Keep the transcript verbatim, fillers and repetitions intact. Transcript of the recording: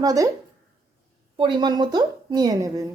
আপনাদের পরিমাণ মতো নিয়ে নেবেন।